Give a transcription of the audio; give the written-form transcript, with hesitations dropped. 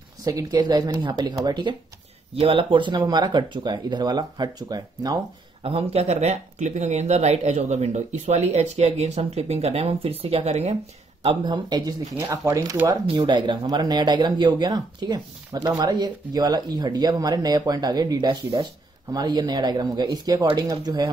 Second case guys मैंने यहाँ पे लिखा हुआ है, ठीक है। ये वाला पोर्शन अब हमारा कट चुका है, इधर वाला हट चुका है। नाउ अब हम क्या कर रहे हैं, clipping against the right edge of the window. इस वाली एज के अगेंस्ट हम क्लिपिंग कर रहे हैं। हम फिर से क्या करेंगे, अब हम एजेस लिखेंगे according to our new diagram. हमारा नया डायग्राम ये हो गया ना, ठीक है, मतलब हमारा ये वाला ई हट गया, अब हमारे नए पॉइंट आ गए D dash E dash, हमारा ये नया डायग्राम हो गया। इसके अकॉर्डिंग अब जो है।